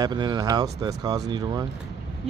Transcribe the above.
Happening in the house that's causing you to run?